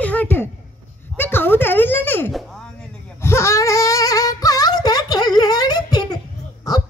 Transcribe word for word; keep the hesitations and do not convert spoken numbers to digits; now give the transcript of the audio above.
එහාට. මේ කවුද ඇවිල්ලානේ? අනේ කවුද කෙල්ලේ ඇවිත් ඉන්නේ?.